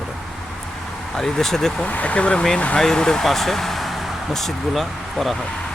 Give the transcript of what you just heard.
আর এই দেশে দেখুন একেবারে মেইন হাই রোডের পাশে মসজিদগুলা করা হয়।